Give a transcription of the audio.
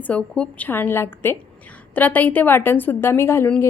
चव खूप छान लागते. तर आता इथे वाटणसुद्धा मी घालून घेतलं.